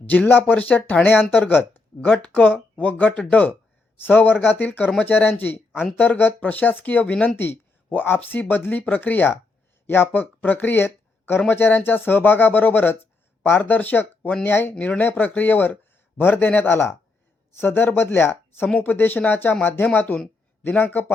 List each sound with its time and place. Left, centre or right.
0.0 s speech: left
7.3 s a man's voice: left
18.7 s speech: left